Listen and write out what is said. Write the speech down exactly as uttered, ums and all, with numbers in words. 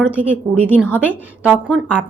থেকে কুড়ি দিন হবে, তখন।